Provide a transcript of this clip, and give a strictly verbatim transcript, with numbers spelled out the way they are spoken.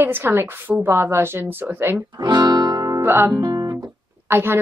This kind of like full bar version sort of thing. But um, I kind of